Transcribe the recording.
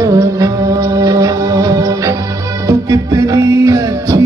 माँ, तू कितनी अच्छी।